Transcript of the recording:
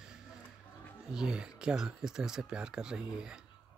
ये क्या किस तरह से प्यार कर रही है।